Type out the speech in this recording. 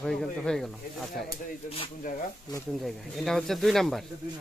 হয়ে গেল তো হয়ে গেল। আচ্ছা, নতুন জায়গা, নতুন জায়গা। এটা হচ্ছে 2 নাম্বার।